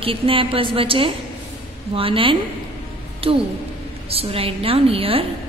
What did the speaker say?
कितने apples बचे? 1 and 2. So write down here.